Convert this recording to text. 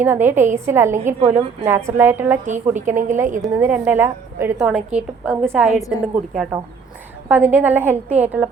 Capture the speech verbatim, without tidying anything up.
അതേ ടേസ്റ്റിൽ അല്ലെങ്കിൽ പോലും നാച്ചുറലായിട്ടുള്ള ടീ കുടിക്കണമെങ്കിൽ ഇതിൽ നിന്ന് രണ്ടില എടുത്ത് ഉണക്കിയിട്ട് നമുക്ക് ചായ എടുത്തിട്ടും കുടിക്കാം കേട്ടോ. അപ്പോൾ അതിന്റെ നല്ല ഹെൽത്തി ആയിട്ടുള്ള.